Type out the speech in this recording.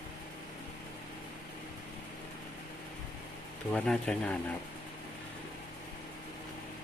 ถือว่าน่าใช้งานนะครับ